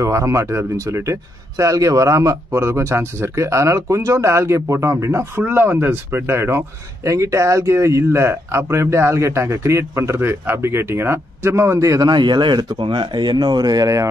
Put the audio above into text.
வரமாட்டுது அப்படின்னு சொல்லிட்டு. So algae வராமல் போகிறதுக்கும் சான்சஸ் இருக்குது. அதனால கொஞ்சோண்டு ஆல்கே போட்டோம் அப்படின்னா ஃபுல்லாக வந்து அது ஸ்ப்ரெட் ஆகிடும். என்கிட்ட ஆல்கேவே இல்லை, அப்புறம் எப்படி ஆல்கே டேங்கை கிரியேட் பண்ணுறது அப்படி கேட்டிங்கன்னா, கொஞ்சமாக வந்து எதனா இலை எடுத்துக்கோங்க. என்ன ஒரு இலையாக